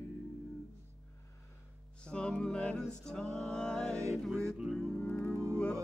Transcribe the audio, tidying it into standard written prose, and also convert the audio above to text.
Some letters tied with blue.